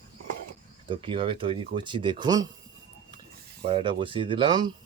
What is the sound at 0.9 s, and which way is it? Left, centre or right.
Speech, centre.